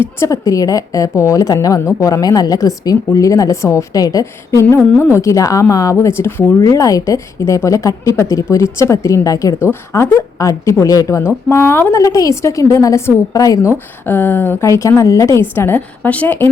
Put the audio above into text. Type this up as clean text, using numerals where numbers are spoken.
പൊരിച്ച പത്തിരിയുടെ പോലെ തന്നെ വന്നു. പുറമേ നല്ല ക്രിസ്പിയും ഉള്ളിൽ നല്ല സോഫ്റ്റായിട്ട്. പിന്നെ ഒന്നും നോക്കിയില്ല, ആ മാവ് വെച്ചിട്ട് ഫുള്ളായിട്ട് ഇതേപോലെ കട്ടിപ്പത്തിരി, പൊരിച്ച പത്തിരി ഉണ്ടാക്കിയെടുത്തു. അത് അടിപൊളിയായിട്ട് വന്നു. മാവ് നല്ല ടേസ്റ്റൊക്കെ ഉണ്ട്, നല്ല സൂപ്പറായിരുന്നു, കഴിക്കാൻ നല്ല ടേസ്റ്റാണ്. പക്ഷേ